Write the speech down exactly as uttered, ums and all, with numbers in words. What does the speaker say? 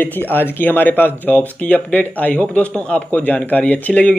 ये थी आज की हमारे पास जॉब्स की update. I hope दोस्तों आपको जानकारी अच्छी लगी होगी।